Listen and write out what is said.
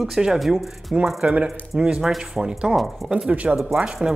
Que você já viu em uma câmera, em um smartphone. Então, ó, antes de eu tirar do plástico, né,